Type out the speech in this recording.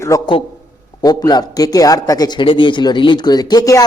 রক্ষক opener KKR তাকে ছেড়ে দিয়েছিল, রিলিজ করেছে। কেকেআর।